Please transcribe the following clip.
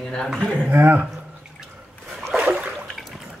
Out here. Yeah.